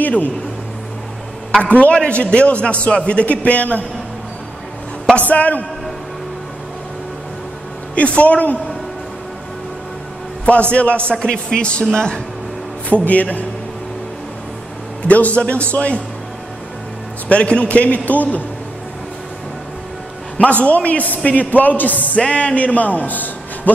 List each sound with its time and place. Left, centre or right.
0.0 s speech: left
1.6 s a man's voice: left
5.3 s a man's voice: left
7.9 s a man's voice: left
10.4 s a man's voice: left
12.9 s a man's voice: left
15.0 s a man's voice: left
17.3 s a man's voice: left
20.6 s a man's voice: left
22.2 s a man's voice: left